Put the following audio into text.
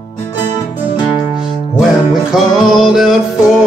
When we called out for